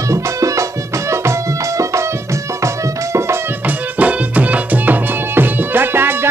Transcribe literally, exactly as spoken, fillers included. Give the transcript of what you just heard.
जटा।